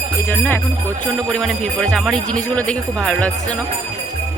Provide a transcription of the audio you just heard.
এই জন্য এখন প্রচণ্ড পরিমাণে ভিড় পড়েছে। আমার এই জিনিসগুলো দেখে খুব ভালো লাগছে জানো।